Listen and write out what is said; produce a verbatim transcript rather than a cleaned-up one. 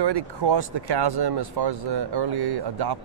Already crossed the chasm as far as the early adopters.